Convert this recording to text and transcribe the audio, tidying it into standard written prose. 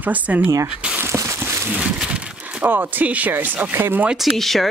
What's in here? Oh, t-shirts. Okay, more t-shirts.